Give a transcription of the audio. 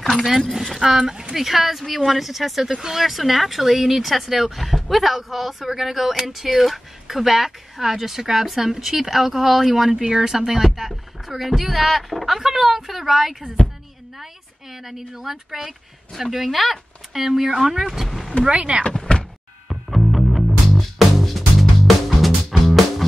Comes in because we wanted to test out the cooler, so naturally you need to test it out with alcohol. So we're gonna go into Quebec just to grab some cheap alcohol. He wanted beer or something like that, so we're gonna do that. I'm coming along for the ride because it's sunny and nice and I needed a lunch break, so I'm doing that, and we are en route right now.